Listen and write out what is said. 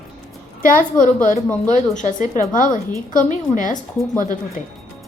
त्याचबरोबर मंगळ दोषाचे प्रभावही कमी होण्यास खूप मदत होते.